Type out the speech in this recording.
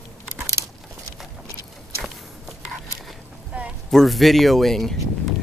We're videoing.